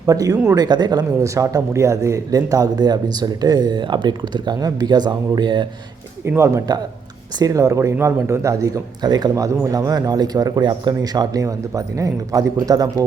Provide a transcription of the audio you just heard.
But இவங்களுடைய கதைக்களம் இவ்வளோ ஷார்ட்டாக முடியாது, லென்த் ஆகுது அப்படின்னு சொல்லிட்டு அப்டேட் கொடுத்துருக்காங்க. Because அவங்களுடைய இன்வால்மெண்ட்டாக சீரியலில் வரக்கூடிய இன்வால்மெண்ட் வந்து அதிகம் கதைக்களம். அதுவும் இல்லாமல் நாளைக்கு வரக்கூடிய அப்கமிங் ஷார்ட்லேயும் வந்து பார்த்திங்கன்னா எங்களுக்கு பாதி கொடுத்தா தான் போகும்.